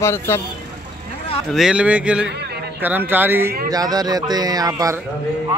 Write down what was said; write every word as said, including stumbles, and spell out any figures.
पर सब रेलवे के कर्मचारी ज़्यादा रहते हैं यहाँ पर।